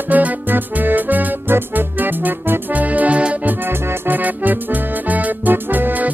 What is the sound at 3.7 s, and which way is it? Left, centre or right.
Music, right.